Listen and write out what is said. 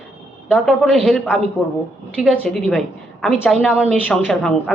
দরকার পড়লে হেল্প আমি করব, ঠিক আছে দিদিভাই? আমি চাই না আমার মেয়ের সংসার ভাঙুক।